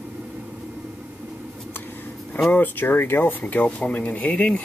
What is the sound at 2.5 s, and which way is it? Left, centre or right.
Speech, left.